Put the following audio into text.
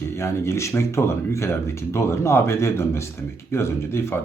Yani gelişmekte olan ülkelerdeki doların ABD'ye dönmesi demek. Biraz önce de ifade